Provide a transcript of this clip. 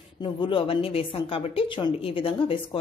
నువ్వులు అవన్నీ వేసాం కాబట్టి చూడండి ఈ విధంగా వేసుకోవాలి.